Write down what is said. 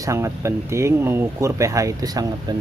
Sangat penting, mengukur pH itu sangat penting.